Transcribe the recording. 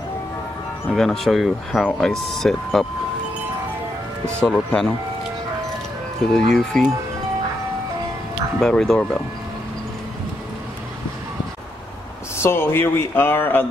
I'm gonna show you how I set up the solar panel to the Eufy battery doorbell. So here we are at